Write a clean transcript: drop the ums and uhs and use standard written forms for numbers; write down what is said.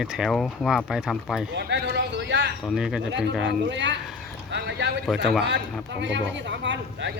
แถวว่าไปทำไป ตอนนี้ก็จะเป็นการ เปิดจังหวะนะครับของกระบอก 3,000